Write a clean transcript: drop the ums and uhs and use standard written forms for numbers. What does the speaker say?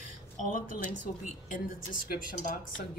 All of the links will be in the description box, so